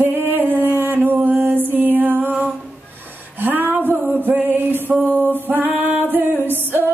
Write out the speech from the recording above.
Land was young, our brave forefathers.